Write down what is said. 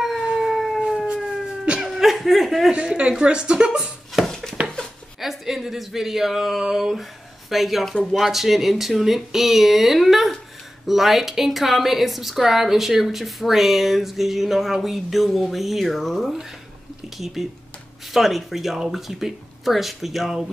And crystals. That's the end of this video. Thank y'all for watching and tuning in. Like and comment and subscribe and share with your friends, because you know how we do over here. We keep it funny for y'all. We keep it fresh for y'all.